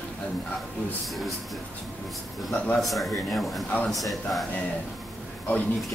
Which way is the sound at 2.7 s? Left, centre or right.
Centre.